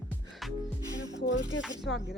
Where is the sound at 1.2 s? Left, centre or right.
Left.